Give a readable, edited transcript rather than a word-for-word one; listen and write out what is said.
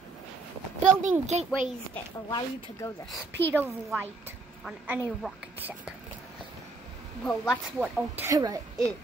Building gateways that allow you to go the speed of light on any rocket ship. Well, that's what Outerra is.